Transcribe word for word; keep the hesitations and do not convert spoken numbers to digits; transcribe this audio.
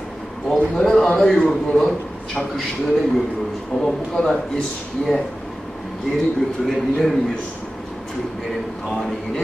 Onların ana yurdunun çakıştığını görüyoruz. Ama bu kadar eskiye geri götürebilir miyiz Türklerin tarihini?